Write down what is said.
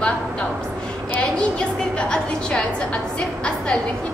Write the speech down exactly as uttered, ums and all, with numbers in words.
Таурус. И они несколько отличаются от всех остальных.